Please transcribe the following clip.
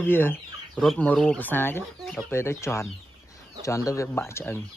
វារត់មករួប្រសាចដល់ពេលទៅជន់ទៅវាបាក់ឆ្អឹង។